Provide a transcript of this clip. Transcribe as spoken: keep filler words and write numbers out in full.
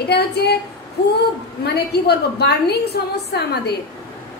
এটা হচ্ছে খুব মানে কি বলবো বার্নিং সমস্যা আমাদের।